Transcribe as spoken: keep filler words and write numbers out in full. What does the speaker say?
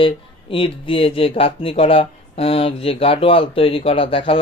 ইট দিয়ে যে গাঁথনি করা, যে গার্ডওয়াল তৈরি করা দেখালাম।